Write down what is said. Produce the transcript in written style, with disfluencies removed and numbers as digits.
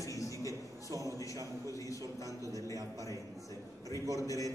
Fisiche sono, diciamo così, soltanto delle apparenze. Ricorderete